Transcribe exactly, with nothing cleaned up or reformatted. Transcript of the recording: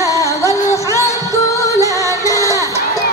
والحق لنا.